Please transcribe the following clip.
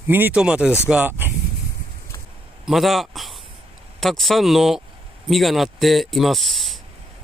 ミニトマトですが、まだたくさんの実がなっています。